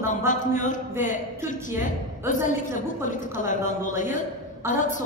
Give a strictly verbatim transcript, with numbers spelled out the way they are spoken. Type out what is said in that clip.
Bakmıyor ve Türkiye özellikle bu politikalardan dolayı Arap